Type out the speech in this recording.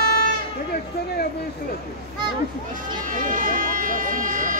Keke, kite ya bu.